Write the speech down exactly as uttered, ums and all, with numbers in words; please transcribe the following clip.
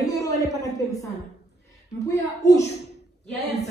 Inoirova nepakati pemusana. Mbuya ushu. Yes.